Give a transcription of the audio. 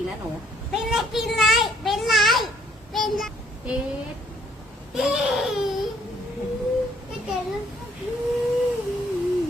นะหนู เป็นไรเป็นไรเป็นไรเป็นไร เอ๊ะ ไม่เจอ